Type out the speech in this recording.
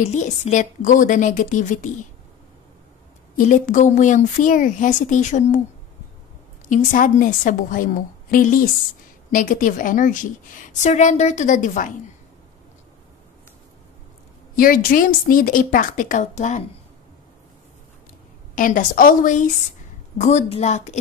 Release, let go the negativity. I-let go mo yung fear, hesitation mo. Yung sadness sa buhay mo. Release negative energy. Surrender to the divine. Your dreams need a practical plan. And as always, good luck.